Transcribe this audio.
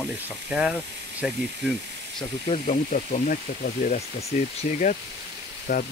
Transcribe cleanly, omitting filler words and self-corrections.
És ha kell, segítünk. És akkor közben mutatom nektek azért ezt a szépséget. Tehát